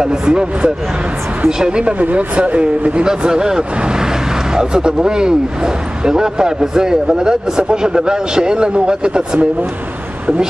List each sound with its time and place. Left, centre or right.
0.0 s a man's voice: centre